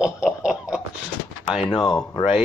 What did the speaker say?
I know, right?